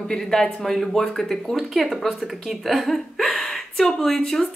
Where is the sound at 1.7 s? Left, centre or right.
Centre.